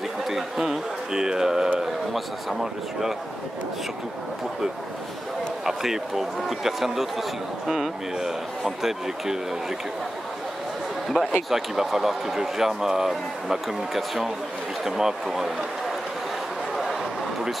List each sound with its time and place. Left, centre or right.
0.3 s speech: centre
5.7 s speech: centre
11.1 s speech: centre
11.5 s speech: centre